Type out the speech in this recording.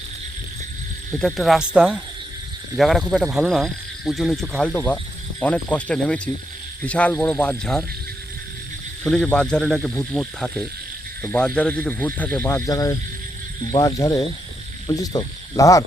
এটা একটা রাস্তা, জায়গাটা খুব একটা ভালো না, উঁচু নিচু খালডোবা, অনেক কষ্টে নেমেছি। বিশাল বড় বাঁশঝাড়, শুনেছি বাঁশঝাড়ে নাকি ভূত মুত থাকে। তো বাঁশঝাড়ে যদি ভূত থাকে, বাঁশঝাড়ে শুনছিস তো লাহার।